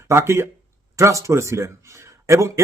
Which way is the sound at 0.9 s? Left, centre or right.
Right.